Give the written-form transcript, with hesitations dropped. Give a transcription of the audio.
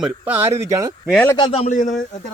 വരും. അപ്പോൾ ആ രീതിക്കാണ് വേനൽക്കാലത്ത് നമ്മൾ ചെയ്യുന്ന.